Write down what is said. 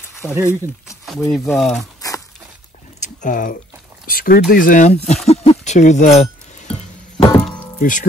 But here you can, we've screwed these in to the, we've screwed.